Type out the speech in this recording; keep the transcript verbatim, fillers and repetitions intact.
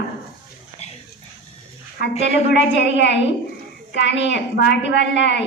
హత్యలు కూడా జరిగాయి. కానీ వాటి వల్ల.